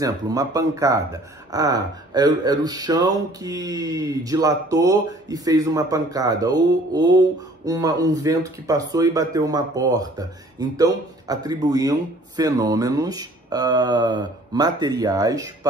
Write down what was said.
Exemplo, uma pancada. Ah, era o chão que dilatou e fez uma pancada. Ou um vento que passou e bateu uma porta. Então, atribuíam fenômenos materiais.